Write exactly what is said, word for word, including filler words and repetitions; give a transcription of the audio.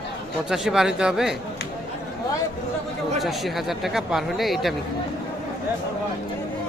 পঁচাশি পার হইতে হবে। পঁচাশি হাজার টাকা পার হলে এটা বিক্রি।